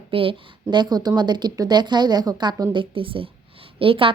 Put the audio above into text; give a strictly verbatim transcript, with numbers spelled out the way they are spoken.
পেয়ে। দেখো তোমাদেরকে একটু দেখাই, দেখো কার্টুন দেখতেছে। এই।